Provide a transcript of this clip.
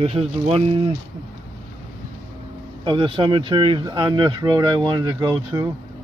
This is one of the cemeteries on this road I wanted to go to.